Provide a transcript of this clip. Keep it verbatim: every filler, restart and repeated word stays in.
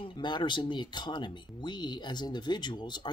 Matters in the economy. We as individuals are